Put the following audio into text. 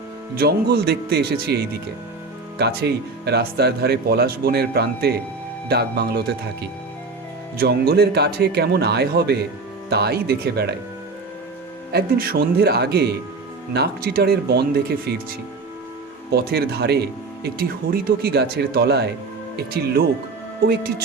জঙ্গল দেখতে এসেছি এইদিকে। কাছেই রাস্তার ধারে পলাশ বনের প্রান্তে ডাকবাংলোতে থাকি। জঙ্গলের কাঠে কেমন আয় হবে তাই দেখে বেড়াই। একদিন সন্ধ্যের আগে নাকচিটারের বন দেখে ফিরছি। পথের ধারে একটি হরিতকি গাছের তলায় একটি লোক ও একটি